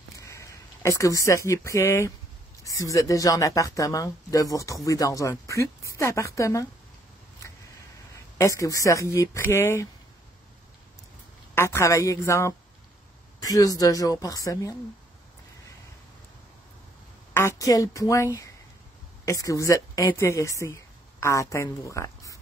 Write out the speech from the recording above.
Est-ce que vous seriez prêt, si vous êtes déjà en appartement, de vous retrouver dans un plus petit appartement? Est-ce que vous seriez prêt à travailler, exemple, plus de jours par semaine? À quel point est-ce que vous êtes intéressé à atteindre vos rêves?